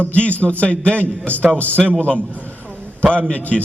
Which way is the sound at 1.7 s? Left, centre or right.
Right.